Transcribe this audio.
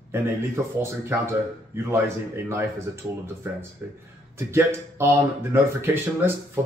in a lethal force encounter utilizing a knife as a tool of defense. Okay? To get on the notification list for